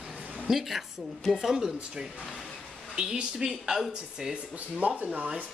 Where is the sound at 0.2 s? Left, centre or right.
Right.